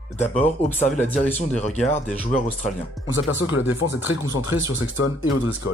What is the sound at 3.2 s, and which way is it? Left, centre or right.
Speech, left.